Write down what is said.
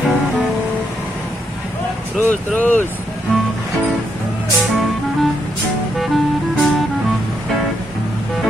Terus, terus.